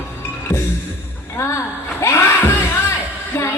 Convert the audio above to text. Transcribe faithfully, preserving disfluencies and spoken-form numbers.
เออเอ๊ะ เฮ้ยเฮ้ย อย่า